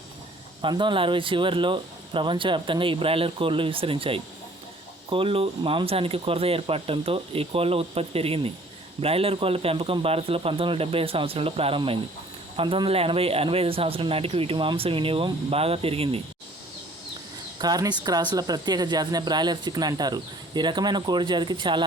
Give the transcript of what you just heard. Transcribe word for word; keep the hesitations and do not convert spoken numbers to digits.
పంతొమ్మిది వందల అరవై చివరిలో ప్రపంచవ్యాప్తంగా ఈ బ్రాయిలర్ కోళ్ళు విస్తరించాయి. కోళ్ళు మాంసానికి కొరత ఏర్పడటంతో ఈ కోళ్ళ ఉత్పత్తి పెరిగింది. బ్రాయిలర్ కోళ్ళ పెంపకం భారత్లో పంతొమ్మిది వందల డెబ్బై సంవత్సరంలో ప్రారంభమైంది. పంతొమ్మిది వందల ఎనభై ఎనభై ఐదు సంవత్సరం నాటికి వీటి మాంసం వినియోగం బాగా పెరిగింది. కార్నిష్ క్రాసుల ప్రత్యేక జాతిని బ్రాయిలర్ చికెన్ అంటారు. ఈ రకమైన కోడి జాతికి చాలా.